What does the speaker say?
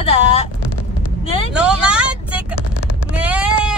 だ。ロマンチックね。